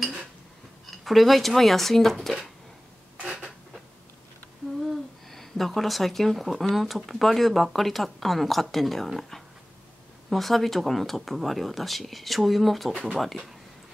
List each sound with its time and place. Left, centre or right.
0.8 s speech: centre
3.2 s a sound: right
5.3 s speech: centre